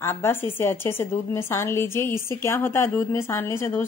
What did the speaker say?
आप बस इसे अच्छे से दूध में सान लीजिए। इससे क्या होता है, दूध में सानने से दोस्तों।